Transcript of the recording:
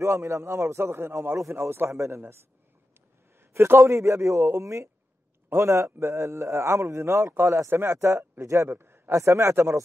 إلى من أمر بصدقة أو معروف أو إصلاح بين الناس. في قوله بأبي وأمي هنا عمرو بن دينار قال أسمعت لجابر، أسمعت من